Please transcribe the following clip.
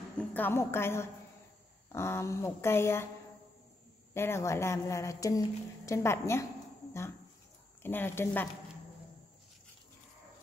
Có một cây thôi. Một cây đây là gọi là trinh bạch nhé. Đó. Cái này là trinh bạch.